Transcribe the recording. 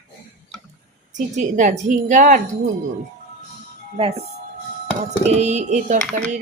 চিচি না ঝিঙ্গা আর ধুন্দুল, ব্যাস আজকে এই তরকারি।